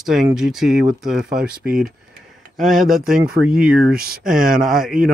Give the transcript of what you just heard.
Mustang GT with the 5-speed. I had that thing for years, and I, you know,